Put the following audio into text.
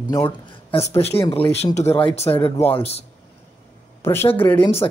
Ignored, especially in relation to the right-sided valves. Pressure gradients.